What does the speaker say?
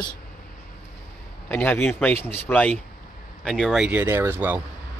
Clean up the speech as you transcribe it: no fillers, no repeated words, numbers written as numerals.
And you have your information display and your radio there as well.